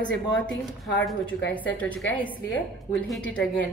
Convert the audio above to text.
ये बहुत ही हार्ड हो चुका है, सेट हो चुका है, इसलिए will heat it again.